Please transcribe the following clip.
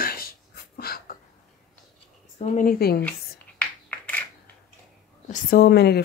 Fuck. So many things. So many different.